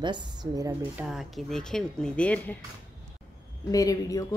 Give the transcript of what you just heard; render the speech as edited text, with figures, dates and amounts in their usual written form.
बस मेरा बेटा आके देखे उतनी देर है। मेरे वीडियो को।